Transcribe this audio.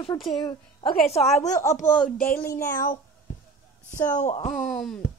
For 2. Okay, so I will upload daily now. So,